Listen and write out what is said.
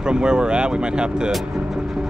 From where we're at, we might have to